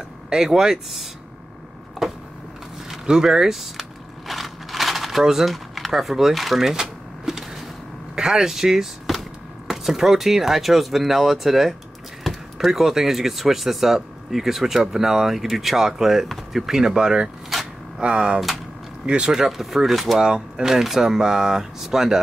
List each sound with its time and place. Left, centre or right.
0.3 s speech: centre
2.0 s power windows: centre
2.9 s speech: centre
4.3 s a sound: centre
8.2 s speech: centre
17.5 s a sound: centre
18.0 s speech: centre
19.4 s speech: centre
20.2 s speech: centre